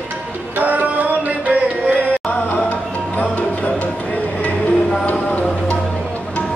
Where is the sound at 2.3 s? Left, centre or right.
Left.